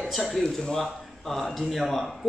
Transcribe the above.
အချက်ကလေးကိုကျွန်တော်ကဒီနေရာမှာ